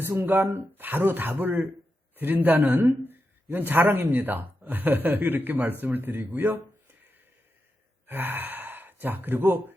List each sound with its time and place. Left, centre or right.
0.2 s speech: right